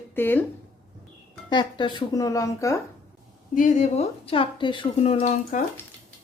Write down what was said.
তেল, একটা শুকনো লঙ্কা দিয়ে দেব, 4টে শুকনো লঙ্কা।